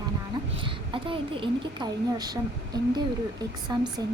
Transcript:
ആണ്. അതായത് എനിക്ക് കഴിഞ്ഞ വർഷം എന്റെ ഒരു എക്സാം.